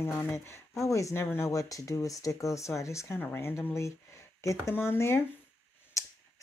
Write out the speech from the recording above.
On it. I always never know what to do with stickles, so I just kind of randomly get them on there.